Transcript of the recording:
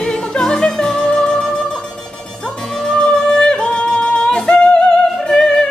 Già si sa, salva sempre.